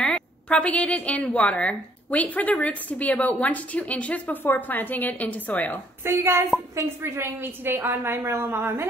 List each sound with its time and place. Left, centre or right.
0.0 s a woman's voice: centre
6.0 s a woman's voice: right